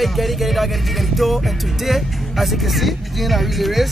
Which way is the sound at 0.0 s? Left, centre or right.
Centre.